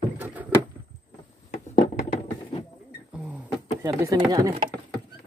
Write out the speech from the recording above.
Habis lah minyak ni.